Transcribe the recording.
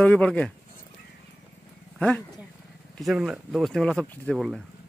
पढ़ के हैं टीचर तो उसने बोला सब टीचर बोल रहे हैं।